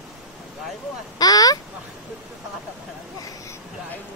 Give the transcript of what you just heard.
Ha?